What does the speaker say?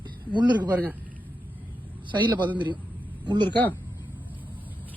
முள் இருக்கு பாருங்க, சைடில் பார்த்தா தெரியும். முள் இருக்கா?